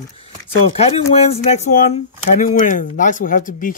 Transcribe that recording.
So if Kaiden wins next one, Kaiden wins. Knox will have to beat.